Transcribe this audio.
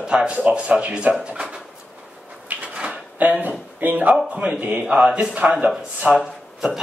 Types of search result. And in our community, this kind of search, the